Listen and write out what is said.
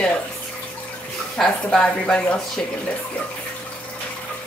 Chips. Has to buy everybody else chicken biscuits.